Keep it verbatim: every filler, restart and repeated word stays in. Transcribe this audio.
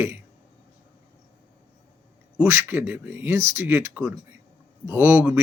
উস্কে দেবে, ইনস্টিগেট করবে ভোগ।